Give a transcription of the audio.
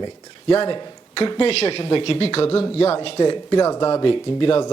Demektir. Yani 45 yaşındaki bir kadın ya işte biraz daha bekleyeyim, biraz